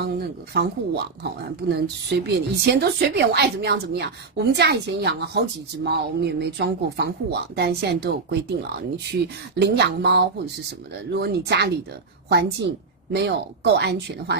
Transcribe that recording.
那个防护网哈，不能随便。以前都随便，我爱怎么样怎么样。我们家以前养了好几只猫，我们也没装过防护网，但是现在都有规定了，你去领养猫或者是什么的，如果你家里的环境没有够安全的话。